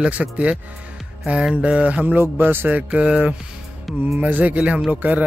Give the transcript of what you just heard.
लग सकती है। एंड हम लोग बस एक मज़े के लिए हम लोग कर रहे हैं।